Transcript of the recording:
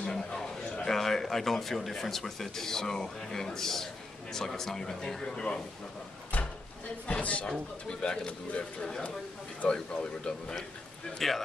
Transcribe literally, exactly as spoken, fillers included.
And I, I don't feel a difference with it, so it's, it's like it's not even there. Did it suck to be back in the boot after you thought you probably were done with that? Yeah.